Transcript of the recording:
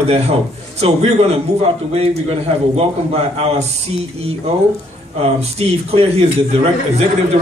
That help. So we're going to move out the way. We're going to have a welcome by our CEO, Steve Clare. He is the executive director.